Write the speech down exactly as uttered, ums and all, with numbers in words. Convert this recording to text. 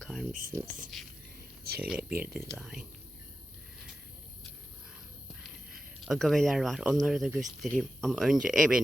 Bakar mısınız? Şöyle bir dizayn. Agaveler var. Onları da göstereyim. Ama önce benim.